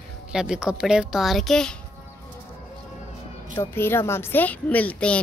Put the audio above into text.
अभी कपड़े उतार के तो फिर हम आपसे मिलते हैं।